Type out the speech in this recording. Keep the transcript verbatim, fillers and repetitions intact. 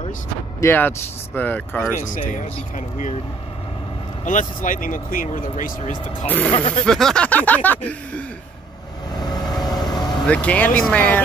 Yeah, it's just the cars and teams. say, That would be kind of weird. Unless it's Lightning McQueen, where the racer is the car. The Candyman.